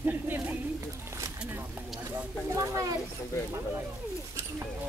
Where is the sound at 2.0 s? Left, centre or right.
Right.